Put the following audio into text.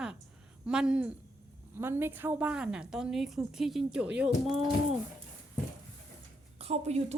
มันไม่เข้าบ้านอ่ะ ตอนนี้คือขี้จิ้งจกเยอะมาก เข้าไปอยู่ทุก